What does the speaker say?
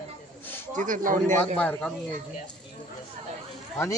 तिथंच लावून थोडी वात बाहेर काढून घ्यायची. आणि.